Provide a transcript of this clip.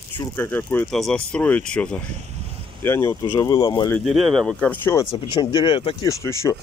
Чурка какой-то застроить что-то. И они вот уже выломали деревья, выкорчевываются. Причем деревья такие, что еще.